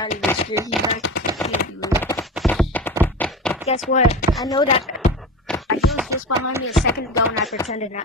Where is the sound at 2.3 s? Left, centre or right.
Centre.